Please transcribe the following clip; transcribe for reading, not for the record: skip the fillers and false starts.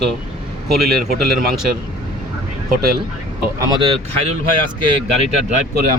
খলিলের হোটেলের মাংসের হোটেল। তো আমাদের খায়রুল ভাই আজকে গাড়িটা ড্রাইভ করে।